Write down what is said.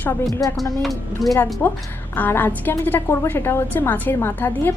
সব এগুলো এখন আমি ধুয়ে রাখবো। আর আজকে আমি যেটা করব সেটা হচ্ছে মাছের মাথা দিয়ে।